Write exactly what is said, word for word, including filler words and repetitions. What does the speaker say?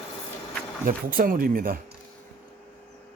네, 복사물입니다.